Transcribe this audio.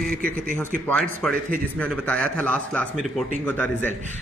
क्या कहते हैं उसके पॉइंट्स पढ़े थे, जिसमें हमने बताया था लास्ट क्लास में रिपोर्टिंग और the result.